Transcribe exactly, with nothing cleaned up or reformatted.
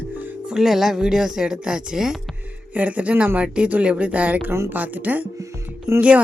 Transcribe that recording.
ஃபுல்லாக எல்லாம் வீடியோஸ் எடுத்தாச்சு. எடுத்துகிட்டு நம்ம டீ தூள் எப்படி தயாரிக்கிறோம்னு பார்த்துட்டு இங்கே.